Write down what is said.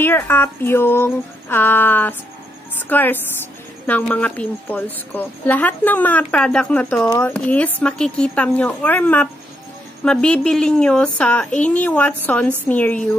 Clear up yung scars ng mga pimples ko. Lahat ng mga product na to is makikita nyo or mabibili nyo sa any Watsons near you.